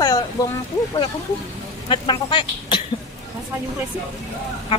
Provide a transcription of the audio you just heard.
Kayak bongku kayak kuku. Met mangkok kayak sayure sih.